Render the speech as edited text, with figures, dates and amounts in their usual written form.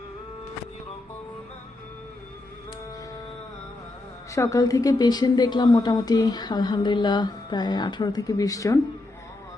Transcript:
সকাল থেকে পেশেন্ট দেখলাম মোটামুটি আলহামদুলিল্লাহ প্রায় 18 থেকে 20 জন।